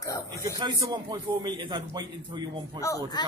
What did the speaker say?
If you're close to 1.4 metres, I'd wait until you're 1.4 to come.